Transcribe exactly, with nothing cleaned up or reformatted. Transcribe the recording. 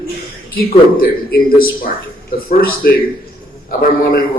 কি করতেন in this market? The first thing আমার মনে।